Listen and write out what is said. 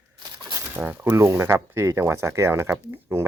คุณลุงนะครับที่จังหวัดสระแก้วนะครับลุง